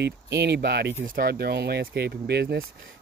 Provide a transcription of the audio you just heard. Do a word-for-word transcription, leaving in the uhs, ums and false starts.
Anybody can start their own landscaping business.